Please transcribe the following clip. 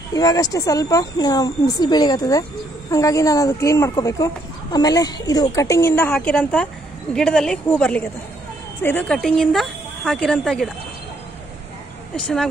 ಇವಾಗಷ್ಟೇ ಸ್ವಲ್ಪ ಬಿಸಿಲು ಬೀಳಿಗತ್ತದೆ, ಹಾಗಾಗಿ ನಾನು ಅದು ಕ್ಲೀನ್ ಮಾಡ್ಕೋಬೇಕು. ಆಮೇಲೆ ಇದು ಕಟ್ಟಿಂಗಿಂದ ಹಾಕಿರೋಂಥ ಗಿಡದಲ್ಲಿ ಹೂ ಬರ್ಲಿಕತ್ತ. ಸೊ ಇದು ಕಟ್ಟಿಂಗಿಂದ ಹಾಕಿರೋಂಥ ಗಿಡ ಎಷ್ಟು ಚೆನ್ನಾಗಿ.